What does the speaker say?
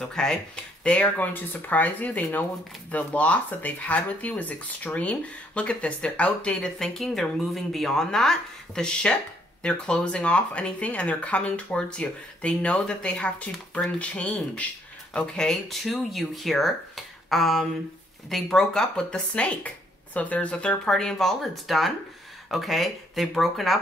Okay? They are going to surprise you. They know the loss that they've had with you is extreme. Look at this. They're outdated thinking. They're moving beyond that. The ship, they're closing off anything and they're coming towards you. They know that they have to bring change, okay, to you here. They broke up with the snake. So if there's a third party involved, it's done. Okay, they've broken up.